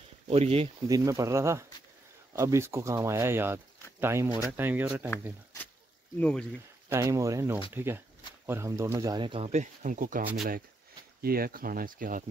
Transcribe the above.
और ये दिन में पढ़ रहा था, अब इसको काम आया है याद। टाइम हो रहा है, टाइम क्या हो रहा है, टाइम देना 9 बज गए। टाइम हो रहा है 9, ठीक है। और हम दोनों जा रहे हैं कहाँ पे, हमको काम मिला एक। ये है खाना इसके हाथ में।